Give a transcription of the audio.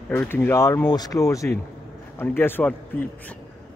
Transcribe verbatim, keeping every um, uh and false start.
Everything's almost closing. And guess what, peeps?